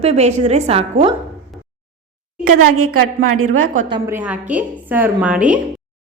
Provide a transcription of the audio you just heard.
ಬೇಯಿಸಿದ್ರೆ ಸಾಕು. ಚಿಕ್ಕದಾಗಿ ಕಟ್ ಮಾಡಿರುವ ಕೊತ್ತಂಬರಿ ಹಾಕಿ ಸರ್ವ್ ಮಾಡಿ.